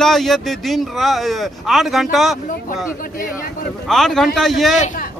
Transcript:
ये दिन 8 घंटा, 8 घंटा ये।